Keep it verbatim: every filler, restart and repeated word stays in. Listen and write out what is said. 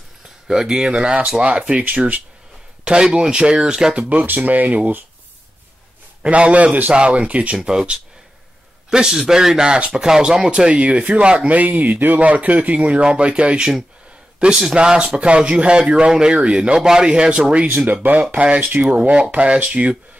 Again, the nice light fixtures, table and chairs, got the books and manuals. And I love this island kitchen, folks. This is very nice because I'm gonna tell you, if you're like me, you do a lot of cooking when you're on vacation. This is nice because you have your own area. Nobody has a reason to bump past you or walk past you.